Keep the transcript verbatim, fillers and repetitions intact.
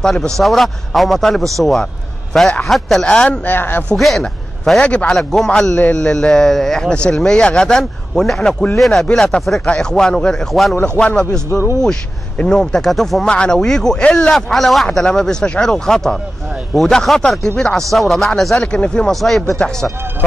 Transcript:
مطالب الثورة أو مطالب الثوار. فحتى الآن فوجئنا، فيجب على الجمعة اللي اللي إحنا سلمية غدا، وان إحنا كلنا بلا تفرقه اخوان وغير اخوان، والاخوان ما بيصدروش انهم تكاتفهم معنا ويجوا الا في حاله واحدة لما بيستشعروا الخطر، وده خطر كبير على الثورة. معنى ذلك ان في مصايب بتحصل.